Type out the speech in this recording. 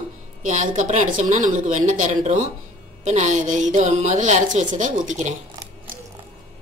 அதுக்கப்புறம் அடித்தோம்னா நம்மளுக்கு வெண்ணெய் திரண்டுரும். இப்போ நான் இதை முதல்ல அரைச்சி வச்சதை ஊற்றிக்கிறேன்.